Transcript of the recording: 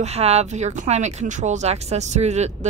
You have your climate controls access through the